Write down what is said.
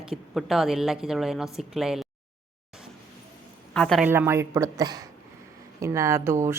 ಕಿತ್ಬಿಟ್ಟು ಅದೆಲ್ಲ ಕಿತ್ತಳು, ಏನೋ ಸಿಕ್ಕಲೇ ಇಲ್ಲ. ಆ ಥರ ಎಲ್ಲ ಮಾಡಿಟ್ಬಿಡುತ್ತೆ. ಇನ್ನು ಅದು.